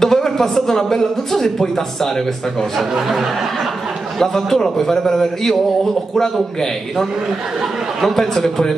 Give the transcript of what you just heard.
Dopo aver passato una bella... Non so se puoi tassare questa cosa. La fattura la puoi fare per aver... Io ho curato un gay, non penso che puoi.